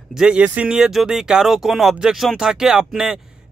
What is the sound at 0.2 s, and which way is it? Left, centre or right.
Speech, centre.